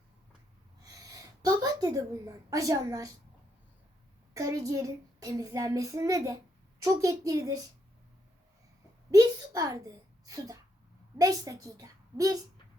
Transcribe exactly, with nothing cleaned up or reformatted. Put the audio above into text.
Papatyada bulunan ajanlar karaciğerin temizlenmesinde de çok etkilidir. Bir su bardağı suda beş dakika bir.